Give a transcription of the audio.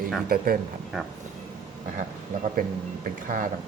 AE title ครับ ครับ นะฮะแล้วก็เป็นค่าต่าง